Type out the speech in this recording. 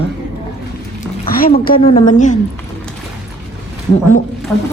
Ay, magkano naman yan?